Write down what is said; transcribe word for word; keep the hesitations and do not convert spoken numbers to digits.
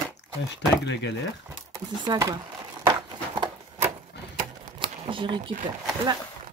Hashtag la galère. C'est ça, quoi. Je récupère là.